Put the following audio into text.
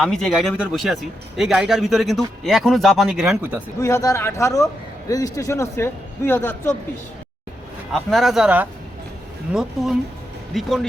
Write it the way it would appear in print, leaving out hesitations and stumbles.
আমি যে গাড়িটার ভিতরে বসে আছি, এই গাড়িটার ভিতরে কিন্তু এখনো জাপানি গ্র্যান্ড কইতাছে। 2018, রেজিস্ট্রেশন হচ্ছে 2024। আপনারা যারা নতুন রিকন্ডিশন।